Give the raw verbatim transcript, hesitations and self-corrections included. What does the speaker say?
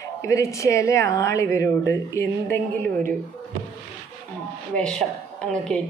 ഇവർ ചില ആളിവരോട് എന്തെങ്കിലും ഒരു വിഷം അങ്ങ് കയറ്റി.